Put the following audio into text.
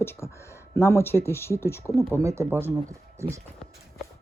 Намочити щіточку, ну, помити бажано трішки.